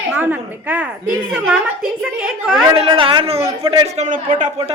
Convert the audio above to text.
ಮಾವನ್ ಹಾಕ್ಬೇಕಾ? ತಿನ್ಸು ಮಾಮ, ತಿನ್ಸು ಕೇಕು. ನೋಡು ನೋಡು, ಆನು ಫೋಟೋ ಇಡ್ಸ್ಕೊಂಬ, ಫೋಟೋ ಫೋಟೋ.